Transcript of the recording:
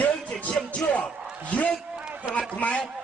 យើងជាឈាមជ័រយើងស្រឡាញ់ខ្មែរ។